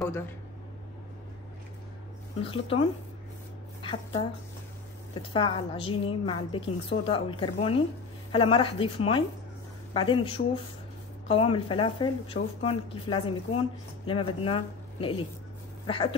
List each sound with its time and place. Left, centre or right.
2.4 s speech: left